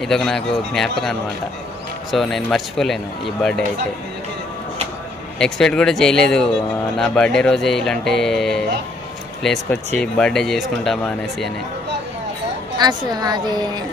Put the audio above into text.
ఇదొక నాకు జ్ఞాపకం అనమాట. సో నేను మర్చిపోలేను ఈ బర్త్డే అయితే. ఎక్స్పెక్ట్ కూడా చేయలేదు నా బర్త్డే రోజే ఇలాంటి ప్లేస్కి వచ్చి బర్త్డే చేసుకుంటామా అనేసి అని. అసలు అది.